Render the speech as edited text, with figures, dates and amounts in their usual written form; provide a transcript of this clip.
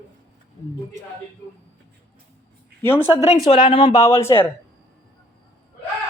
Yung sa drinks, wala namang bawal, sir.